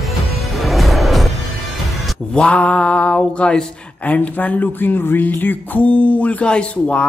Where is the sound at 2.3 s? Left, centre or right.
Left.